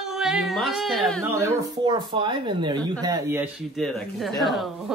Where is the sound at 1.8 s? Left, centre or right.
Centre.